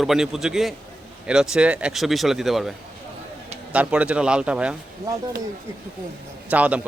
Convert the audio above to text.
কোরবানি উপযোগী, এটা হচ্ছে 120 হলে দিতে পারবে। তারপরে যেটা লালটা ভাইয়া, লালটা একটু কম দাম। চাওয়া দাম।